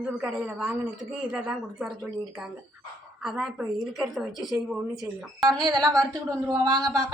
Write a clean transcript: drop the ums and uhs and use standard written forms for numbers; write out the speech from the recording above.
கடையில் வாங்கினதுக்கு இதை தான் கொடுத்து வர சொல்லியிருக்காங்க. அதான் இப்போ இருக்கிறத வச்சு செய்வோம்னு செய்கிறோம். பாருங்க, இதெல்லாம் வறுத்துக்கிட்டு வந்துடுவோம். வாங்க பார்க்கலாம்.